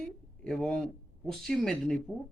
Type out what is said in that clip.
এবং পশ্চিম মেদিনীপুর।